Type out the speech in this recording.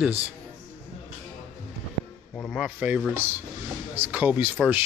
One of my favorites. It's Kobe's first.